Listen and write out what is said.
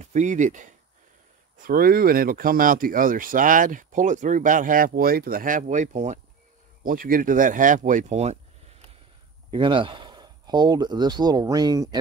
Feed it through and it'll come out the other side. Pull it through about halfway to the halfway point. Once you get it to that halfway point, you're going to hold this little ring.